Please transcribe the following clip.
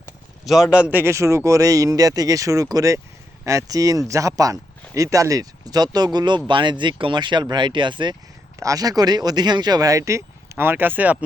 Jordan থেকে শুরু করে ইন্ডিয়া থেকে শুরু করে চীন, জাপান, ইতালির যতগুলো বাণিজ্যিক কমার্শিয়াল ভ্যারাইটি আছে, আশা করি অধিকাংশ ভ্যারাইটি আমার কাছে।